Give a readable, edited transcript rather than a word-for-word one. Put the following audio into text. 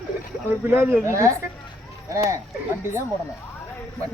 ஒரு பின்னாடி வண்டி தான் போடணும்.